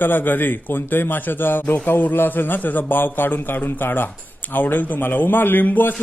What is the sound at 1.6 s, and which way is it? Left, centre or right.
Speech, left.